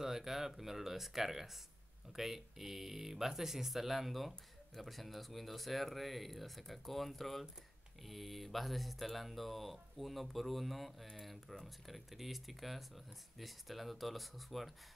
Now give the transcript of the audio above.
De acá primero lo descargas, ok, y vas desinstalando. Acá presionas Windows R y das acá Control y vas desinstalando uno por uno en programas y características, vas desinstalando todos los software.